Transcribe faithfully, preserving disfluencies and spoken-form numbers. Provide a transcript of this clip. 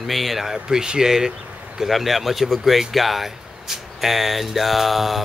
Me, and I appreciate it because I'm that much of a great guy. And uh,